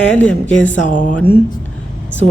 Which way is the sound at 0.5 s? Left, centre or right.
Centre.